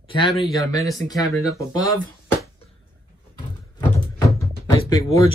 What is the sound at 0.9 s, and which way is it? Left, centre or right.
Speech, centre.